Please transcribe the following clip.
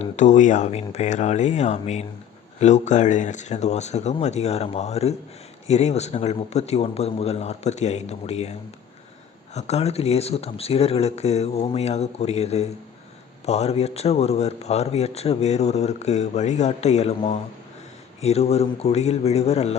தூய ஆவியின் பெயராலே ஆமீன். லூக்கா எழுதிய நற்செய்தி வாசகம், அதிகாரம் 6, இறைவசனங்கள் 39 முதல் 45 முடிய. அக்காலத்தில் இயேசு தம் சீடர்களுக்கு உவமையாக கூறியது: பார்வையற்ற ஒருவர் பார்வையற்ற வேறொருவருக்கு வழிகாட்ட இயலுமா? இருவரும் குழியில் விழுவர் அல்ல.